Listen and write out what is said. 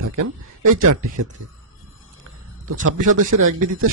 থাকেন এই চারটি ক্ষেত্রে। তো 26 আদেশের এক বিধিতে।